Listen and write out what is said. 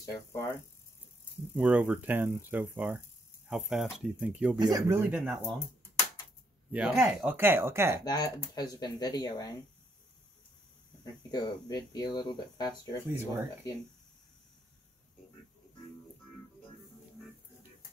So far. We're over 10 so far. How fast do you think you'll be able to Has it really been that long? Yeah. Okay. That has been videoing. I think it would be a little bit faster if you Please work.